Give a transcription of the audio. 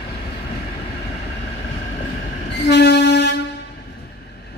(no speech)